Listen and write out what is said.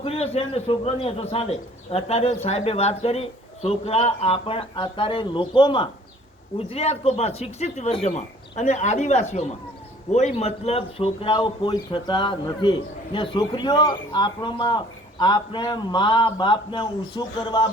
છોકરીઓ છે અને છોકરોની તો ચાલે. અત્યારે સાહેબે વાત કરી, છોકરા આપણ અત્યારે લોકોમાં, ગુજરાતમાં, શિક્ષિત વર્ગમાં અને આદિવાસીઓમાં કોઈ મતલબ છોકરાઓ કોઈ થતા નથી ને છોકરીઓ આપણમાં આપણે મા બાપને ઊંચું કરવા.